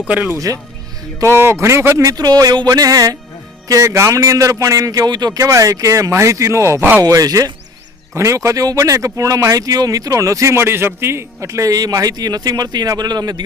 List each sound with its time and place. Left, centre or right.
0.3 s speech: right
1.4 s speech: right
2.0 s speech: right
3.7 s speech: right
5.4 s speech: right
7.0 s speech: right
8.1 s speech: right